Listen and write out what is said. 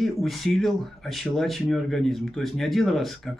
И усилил ощелачивание организма. То есть не один раз, как